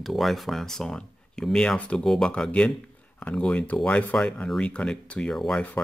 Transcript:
Wi-Fi and so on. You may have to go back again and go into Wi-Fi and reconnect to your Wi-Fi.